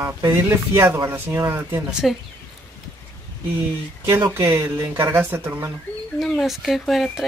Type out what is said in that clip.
Pedirle fiado a la señora de la tienda. Sí. ¿Y qué es lo que le encargaste a tu hermano? No más que fuera a traer.